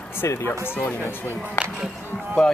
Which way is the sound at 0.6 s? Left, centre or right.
Left.